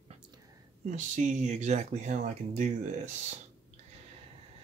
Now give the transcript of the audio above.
Let's see exactly how I can do this.